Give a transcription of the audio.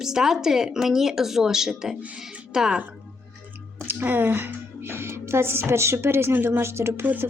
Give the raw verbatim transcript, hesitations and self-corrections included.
Здати мені зошити. Так. Е, двадцять перше березня, домашня робота.